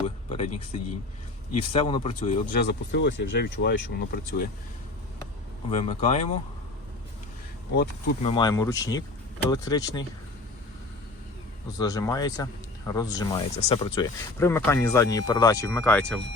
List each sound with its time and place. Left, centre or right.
0.3 s speech: left
1.7 s speech: centre
5.7 s speech: left
7.8 s speech: left
8.3 s speech: centre
11.8 s speech: centre